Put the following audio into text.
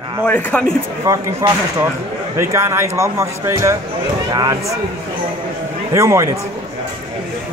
Mooi, kan niet. Fucking prachtig toch? WK in eigen land mag je spelen. Ja, het is heel mooi dit.